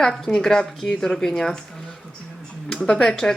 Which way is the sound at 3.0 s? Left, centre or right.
Centre.